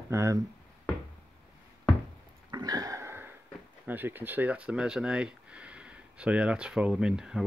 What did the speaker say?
As you can see, that's the mezzanine. So yeah, that's foaming. I